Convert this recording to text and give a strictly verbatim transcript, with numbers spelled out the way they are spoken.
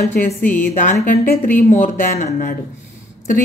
చేసి దానికంటే three more than అన్నాడు. త్రీ.